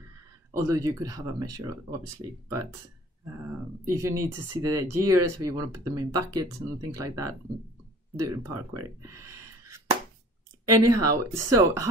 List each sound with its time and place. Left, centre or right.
0.5 s speech: centre
3.9 s speech: centre
10.6 s speech: right
11.1 s speech: centre